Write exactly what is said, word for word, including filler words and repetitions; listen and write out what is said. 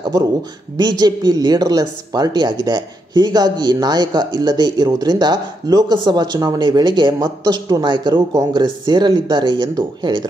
ಅವರು BJP leaderless ಪಾರ್ಟಿಯಾಗಿದೆ. ಹೀಗಾಗಿ ನಾಯಕ ಇಲ್ಲದೇ ಇರುವುದರಿಂದ ಲೋಕಸಭಾ ಚುನಾವಣೆ ವೇಳೆಗೆ ಮತ್ತಷ್ಟು ನಾಯಕರು ಕಾಂಗ್ರೆಸ್ ಸೇರಲಿದ್ದಾರೆ ಎಂದು ಹೇಳಿದರು.